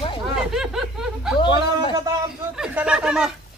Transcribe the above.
कोड़ा कता आम चूत पिसला कमा।